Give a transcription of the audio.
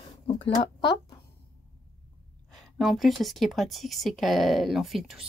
Donc là, hop. Mais en plus, ce qui est pratique, c'est qu'elle enfile tout